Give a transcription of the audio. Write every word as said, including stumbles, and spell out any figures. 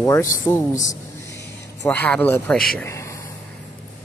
Worst foods for high blood pressure.